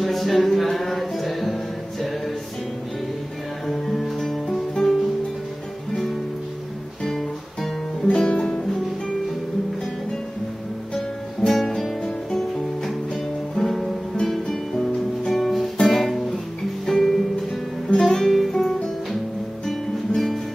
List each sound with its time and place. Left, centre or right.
0.0 s music: centre
3.6 s music: centre
7.1 s guitar: centre
8.2 s music: centre
11.4 s music: centre
17.8 s music: centre
18.1 s music: centre